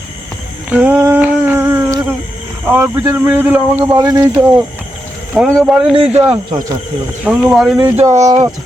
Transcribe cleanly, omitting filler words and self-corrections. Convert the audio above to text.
আমার পিছনে মেরে দিল, আমাকে বাড়ি নিয়ে যাও, আমাকে বাড়ি নিয়ে যাও, চল চল। আমাকে বাড়ি নিয়ে যাও।